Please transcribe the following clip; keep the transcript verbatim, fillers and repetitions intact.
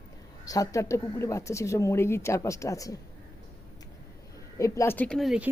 সাতটা আটটা কুকুরের বাচ্চা ছিল, সব মরে গিয়ে চার পাঁচটা আছে। এই প্লাস্টিকটা রেখে।